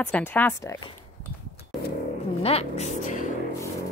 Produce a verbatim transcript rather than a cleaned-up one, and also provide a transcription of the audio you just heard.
That's fantastic. Next.